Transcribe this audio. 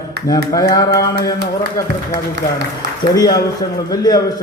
ഞാൻ തയ്യാറാണ് എന്ന് ഉറക്കെ പ്രഖ്യാപിക്കുകയാണ്. ചെറിയ ആവശ്യങ്ങളും വലിയ ആവശ്യങ്ങളും.